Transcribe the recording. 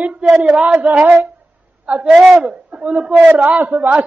नित्य निवास है, अतएव उनको रासवासी।